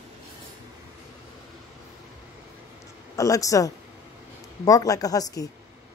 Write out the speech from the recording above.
Alexa, bark like a husky.